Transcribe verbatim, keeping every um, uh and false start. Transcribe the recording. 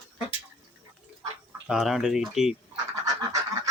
താറാവിന്റെ തീറ്റി.